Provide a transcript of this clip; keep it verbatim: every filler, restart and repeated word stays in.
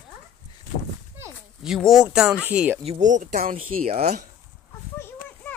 Really? You walk down here. You walk down here. I thought you went there.